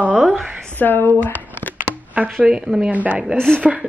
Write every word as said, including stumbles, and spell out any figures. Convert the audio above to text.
So actually, let me unbag this first.